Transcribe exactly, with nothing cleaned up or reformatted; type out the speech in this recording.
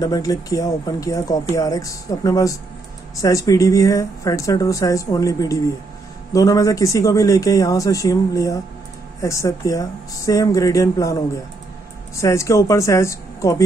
Double click किया, open किया, copy are x. अपने पास सैज पीडीवी है, फैट सेट और सैज ओनली पीडीवी है। दोनों में से किसी को भी लेके यहाँ से शिम लिया, एक्सेप्ट किया, same gradient plan हो गया। सैज के ऊपर सैज कॉपी।